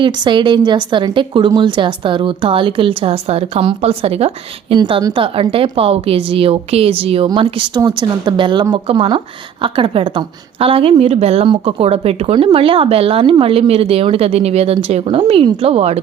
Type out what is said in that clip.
ఇటు సైడ్ ఏం చేస్తారంటే కుడుములు చేస్తారు, తాలికలు చేస్తారు. కంపల్సరిగా ఇంతంత అంటే పావు కేజీయో కేజీయో మనకి ఇష్టం వచ్చినంత బెల్లం ముక్క మనం అక్కడ పెడతాం. అలాగే మీరు బెల్లం ముక్క కూడా పెట్టుకోండి. మళ్ళీ ఆ బెల్లాన్ని మళ్ళీ మీరు దేవుడికి అది నివేదన చేయకుండా మీ ఇంట్లో.